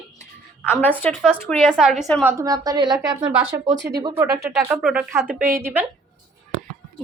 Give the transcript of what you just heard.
আমরা stayed fast courier সার্ভিসের মাধ্যমে আপনার এলাকায় আপনার বাসায় পৌঁছে দিব। প্রোডাক্টের টাকা প্রোডাক্ট হাতে পেয়ে দিবেন।